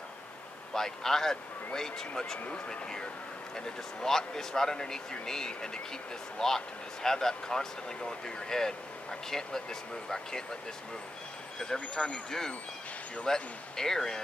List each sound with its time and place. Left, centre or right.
0.7 s speech: centre
11.6 s speech: left